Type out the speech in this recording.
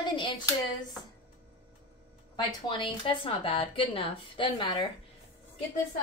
Inches by 20. That's not bad. Good enough. Doesn't matter. Get this